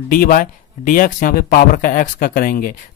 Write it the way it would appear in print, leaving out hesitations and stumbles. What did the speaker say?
D by D x यहाँ पे power का x का करेंगे।